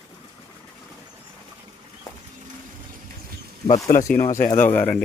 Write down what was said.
బత్తుల శ్రీనివాస యాదవ్ గారండి.